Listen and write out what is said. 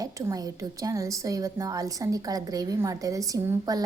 To my YouTube channel. So ಇವತ್ತು ನಾವು ಅಲಸಂದಿ ಕಾಳು ಗ್ರೇವಿ ಮಾಡ್ತಾಯಿದ್ದೀವಿ. ಸಿಂಪಲ್.